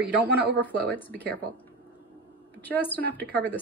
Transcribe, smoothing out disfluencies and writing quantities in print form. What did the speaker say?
You don't want to overflow it, so be careful. But just enough to cover the